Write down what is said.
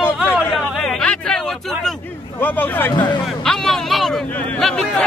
I tell you what you do. One more takedown. I'm on motor. Let me.